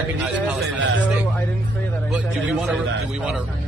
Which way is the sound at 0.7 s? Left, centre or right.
Right.